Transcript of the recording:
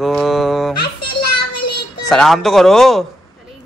सलाम तो करो।